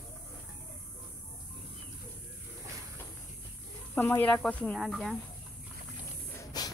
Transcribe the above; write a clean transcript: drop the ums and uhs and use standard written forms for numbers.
Vamos a ir a cocinar ya.